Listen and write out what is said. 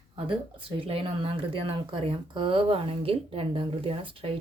അത് straight line ഒന്നാം കൃതിയാണ് നമുക്കറിയാം. കേർവ് ആണെങ്കിൽ രണ്ടാം കൃതിയാണ്. സ്ട്രെയിറ്റ്.